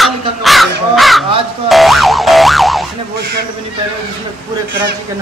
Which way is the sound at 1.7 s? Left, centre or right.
Centre.